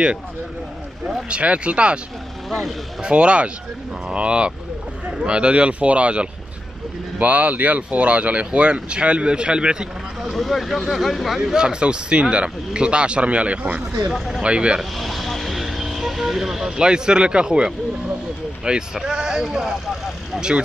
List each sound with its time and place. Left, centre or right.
1.3 s speech: right
3.0 s speech: right
10.3 s speech: centre
11.5 s speech: right
14.1 s speech: centre
14.4 s speech: right
14.8 s speech: centre